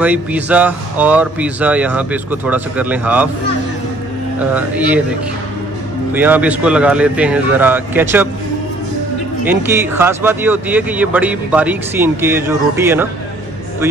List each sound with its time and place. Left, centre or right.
0.0 s speech: centre
4.6 s speech: centre
6.1 s speech: centre
9.5 s speech: centre